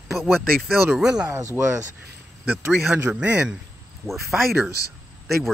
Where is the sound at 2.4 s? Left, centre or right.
Right.